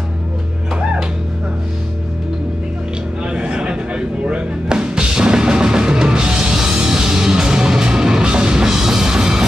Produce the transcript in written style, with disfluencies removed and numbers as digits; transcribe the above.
Go for it.